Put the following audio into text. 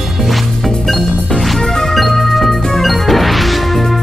(no speech)